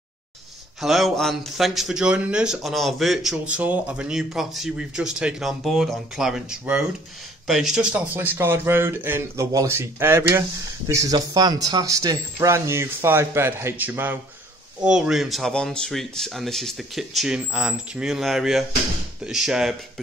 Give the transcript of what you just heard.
Hello and thanks for joining us on our virtual tour of a new property we've just taken on board on Clarence Road, based just off Liskeard Road in the Wallasey area. This is a fantastic brand new 5-bed HMO. All rooms have en suites, and this is the kitchen and communal area that is shared.